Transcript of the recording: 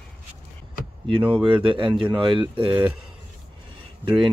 You know where the engine oil drain.